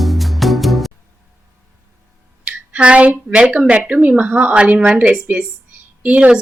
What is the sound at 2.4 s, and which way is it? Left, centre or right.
Speech, right.